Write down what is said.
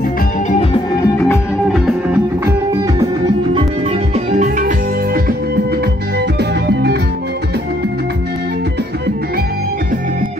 (no speech)